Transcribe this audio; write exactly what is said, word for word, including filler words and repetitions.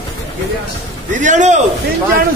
तिराणु।